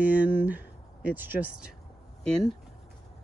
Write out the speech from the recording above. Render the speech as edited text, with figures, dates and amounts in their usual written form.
In, it's just in.